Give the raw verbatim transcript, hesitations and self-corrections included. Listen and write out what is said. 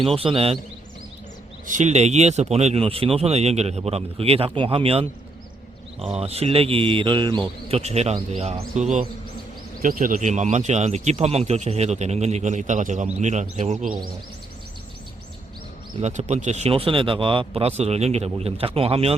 신호선에 실내기에서 보내주는 신호선에 연결을 해보랍니다. 그게 작동하면 어, 실내기를 뭐 교체해라는데, 야, 그거 교체도 지금 만만치가 않은데 기판만 교체해도 되는 건지 그거는 이따가 제가 문의를 해볼 거고, 일단 첫 번째 신호선에다가 플러스를 연결해 보겠습니다. 작동하면.